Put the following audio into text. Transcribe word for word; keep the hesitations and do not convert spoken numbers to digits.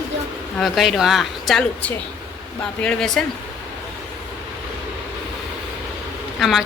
હવે કર્યો, હા, ચાલુ જ છે. બા ભેળવે છે ને આમાં.